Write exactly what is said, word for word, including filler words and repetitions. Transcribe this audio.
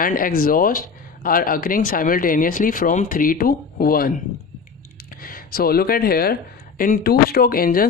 And exhaust are occurring simultaneously from three to one. So look at here, in two-stroke engines.